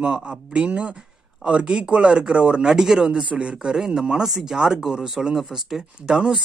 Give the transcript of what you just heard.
அப்படின்னு அவருக்கு ஈக்குவலா இருக்கிற ஒரு நடிகர் வந்து சொல்லியிருக்காரு. இந்த மனசு யாருக்கு ஒரு சொல்லுங்க ஃபர்ஸ்ட். தனுஷ்.